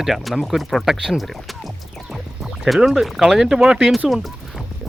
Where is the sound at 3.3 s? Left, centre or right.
Centre.